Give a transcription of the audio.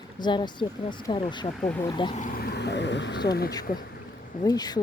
Зараз якраз хороша погода. Сонечко вийшло.